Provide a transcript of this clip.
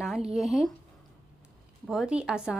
लिए हैं। बहुत ही आसान।